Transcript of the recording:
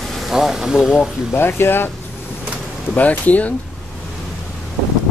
All right, I'm going to walk you back out the back end.